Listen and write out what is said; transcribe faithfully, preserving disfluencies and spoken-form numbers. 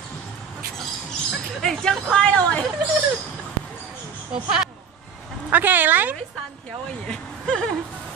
哎，这样快了喂！我怕。 OK，来。三条而已。